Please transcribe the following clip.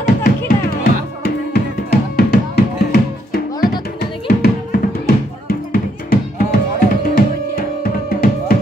বড় দক্ষিণা নাকি?